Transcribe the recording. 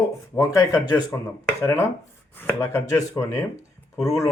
వంకాయ కట్ చేసుకుందాం, సరేనా? ఇలా కట్ చేసుకొని పురుగులు.